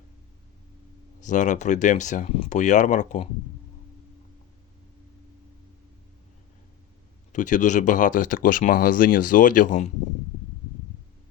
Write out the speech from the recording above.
Зараз пройдемося по ярмарку. Тут є дуже багато також магазинів з одягом.